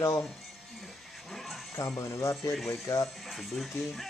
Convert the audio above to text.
Combo interrupted. Wake up. Fubuki.